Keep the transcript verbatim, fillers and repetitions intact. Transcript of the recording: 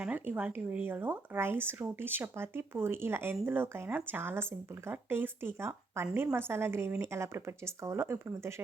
ఇవాళ వీడియోలో రైస్, రోటీ, చపాతీ, పూరి ఇలా ఎందులోకైనా చాలా సింపుల్గా టేస్టీగా పన్నీర్ మసాలా గ్రేవీని ఎలా ప్రిపేర్ చేసుకోవాలో ఇప్పుడు మీతో.